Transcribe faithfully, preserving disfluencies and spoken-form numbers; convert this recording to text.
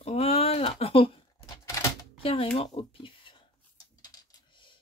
Voilà. Carrément au pif.